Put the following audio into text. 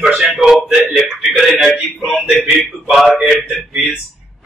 Of the electrical energy from the grid to power at the wheels.